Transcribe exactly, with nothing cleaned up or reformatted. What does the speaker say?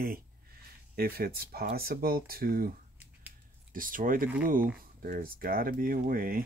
If it's possible to destroy the glue, there's gotta be a way.